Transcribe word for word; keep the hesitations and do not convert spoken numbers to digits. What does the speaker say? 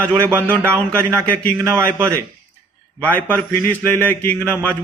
જોડે બંદો ડાઉન કરી નાખે કિંગને વાઇપરે. વાઇપર ફિનિશ લઈ લે કિંગને મજબૂત.